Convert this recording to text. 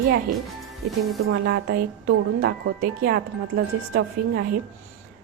आहे. इथे मी तुम्हाला आता एक तोडून दाखवते की आतमधलं जे स्टफिंग आहे.